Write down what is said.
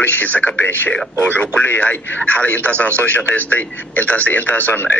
Noloshiisa ka been sheega oo wuxuu ku leeyahay xalay intaasaan soo shaqaystay, intaas intaasaan.